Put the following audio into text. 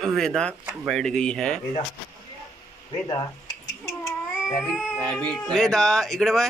वेदा बैठ गई है. वेदा, वेदा, रॅबिट. वेदा, इकडे बाय.